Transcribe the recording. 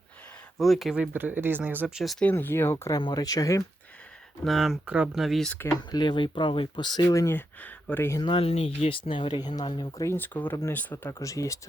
Великий вибір різних запчастин, є окремо рычаги на краб навіски, лівий, правий посилені, оригінальні, є неоригінальні українського виробництва, також є.